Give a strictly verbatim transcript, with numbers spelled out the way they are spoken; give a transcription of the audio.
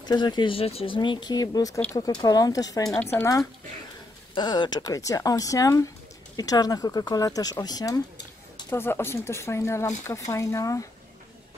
Też jakieś rzeczy z Miki, bluzka z Coca-Colą, też fajna cena. E, czekajcie, osiem. I czarna Coca-Cola też osiem. To za osiem też fajna, lampka fajna.